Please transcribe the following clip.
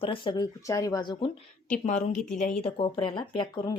परत सगळी चारी बाजूकून टीप मारून घेतलेली आहे. इथं कोपऱ्याला पॅक करून.